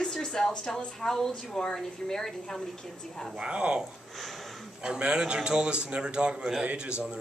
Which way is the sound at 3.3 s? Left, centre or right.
Right.